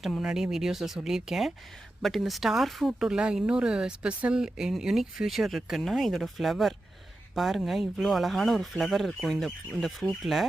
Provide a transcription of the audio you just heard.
நான் முன்னாடியே வீடியோஸை சொல்லியிருக்கேன். பட் இந்த ஸ்டார் ஃப்ரூட்டில் இன்னொரு special unique feature இருக்குன்னா இதோட ஃப்ளவர் பாருங்கள். இவ்வளோ அழகான ஒரு ஃப்ளவர் இருக்கும் இந்த ஃப்ரூட்டில்.